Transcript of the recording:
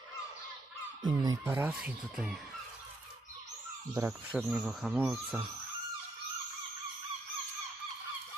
Innej parafii. Tutaj brak przedniego hamulca.